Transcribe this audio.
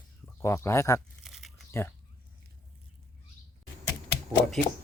บักกอกหลายคัก เนี่ย คั่วพริก